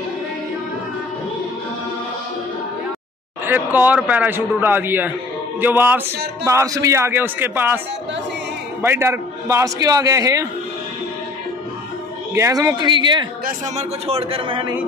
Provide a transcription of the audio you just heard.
एक और पैराशूट उड़ा दिया जो वापस भी आ गया उसके पास। भाई डर वापस क्यों आ गए है? गैस मुक गई क्या? कस्टमर को छोड़कर मैं नहीं।